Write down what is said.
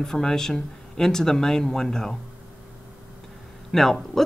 Information into the main window. Now, let's